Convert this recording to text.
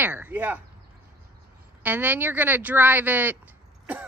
There. Yeah. And then you're going to drive it.